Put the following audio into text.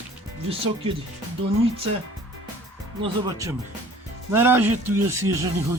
Wysokie donice. No zobaczymy. Na razie tu jest, jeżeli chodzi